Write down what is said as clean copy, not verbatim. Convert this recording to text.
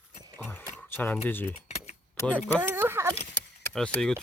잘 안 되지. 도와줄까? 알았어, 이거.